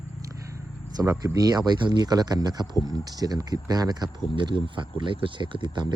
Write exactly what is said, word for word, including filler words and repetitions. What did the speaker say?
สำหรับคลิปนี้เอาไว้เท่านี้ก็แล้วกันนะครับผมเจอกันคลิปหน้านะครับผมอย่าลืมฝากกดไลค์กดแชร์กดติดตาม